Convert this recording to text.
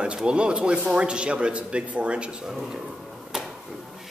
Well, no, it's only 4 inches. Yeah, but it's a big 4 inches. Okay.